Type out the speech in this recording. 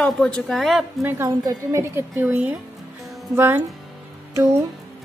Stop हो चुका है। अब मैं काउंट करती हूँ मेरी कितनी हुई है। 1 2।